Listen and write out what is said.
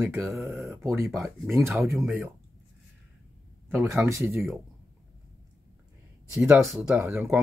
那个玻璃白，明朝就没有，到了康熙就有，其他时代好像光。